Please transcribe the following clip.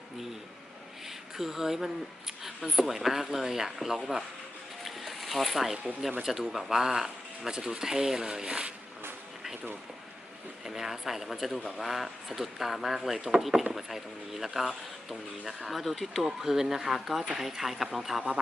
นี่ คือเฮ้ยมันสวยมากเลยอะ่ะเราก็แบบ พอใส่ปุ๊บเนี่ยมันจะดูแบบว่ามันจะดูเท่เลยอะ่ะให้ดู เห็นไหมคะใส่แล้วมันจะดูแบบว่าสะดุดตามากเลยตรงที่เป็นหัวใจตรงนี้แล้วก็ตรงนี้นะคะ มาดูที่ตัวพื้นนะคะ ก็จะคล้ายๆกับรองเท้าผ้าใบ